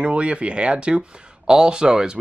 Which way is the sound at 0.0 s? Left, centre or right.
Right.